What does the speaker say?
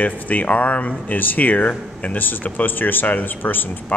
If the arm is here, and this is the posterior side of this person's body,